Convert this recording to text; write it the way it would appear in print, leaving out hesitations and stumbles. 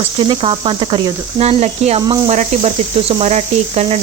ಅಷ್ಟೇನೆ ಕಾಪ ಅಂತ ಕರೆಯೋದು. ನಾನು ಲಕ್ಕಿ, ಅಮ್ಮಂಗೆ ಮರಾಠಿ ಬರ್ತಿತ್ತು. ಸೊ ಮರಾಠಿ, ಕನ್ನಡ.